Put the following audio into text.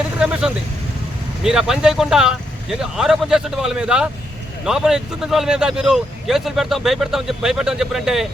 ఎన్నికల కమిషన్ ఉంది. మీరు ఆ పని చేయకుండా ఆరోపణ చేస్తుంటే వాళ్ళ మీద, లోపల ఎత్తుతున్న వాళ్ళ మీద మీరు కేసులు పెడతాం, భయపెడతాం చెప్పారంటే.